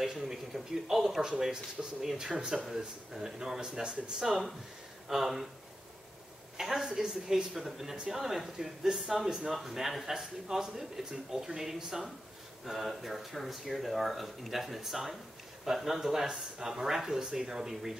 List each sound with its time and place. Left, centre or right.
0.0 s speech: centre
6.5 s a woman's voice: centre
6.9 s a woman's voice: centre
7.5 s speech: centre